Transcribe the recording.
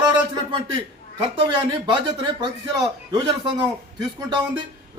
పోరాడాల్సినటువంటి కర్తవ్యాన్ని, బాధ్యతని ప్రగతిశీల యువజన సంఘం తీసుకుంటా ఉంది.